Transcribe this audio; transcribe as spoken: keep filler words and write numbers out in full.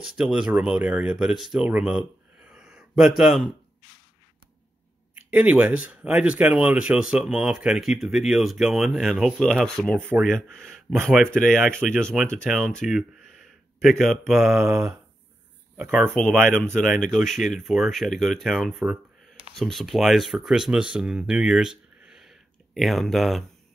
Still is a remote area, but it's still remote. But, um, anyways, I just kinda wanted to show something off, kinda keep the videos going, and hopefully I'll have some more for you. My wife today actually just went to town to pick up, uh, a car full of items that I negotiated for. She had to go to town for some supplies for Christmas and New Year's. And, uh,